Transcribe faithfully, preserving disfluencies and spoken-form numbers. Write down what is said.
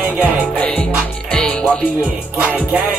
Gang, gang, ayy, Y B N, gang, gang.